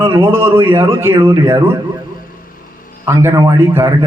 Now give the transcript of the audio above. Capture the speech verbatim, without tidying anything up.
ನೋಡುವವರು ಯಾರು, ಕೇಳುವವರು ಯಾರು? ಅಂಗನವಾಡಿ ಕಾರ್ಯಕರ್ತರು.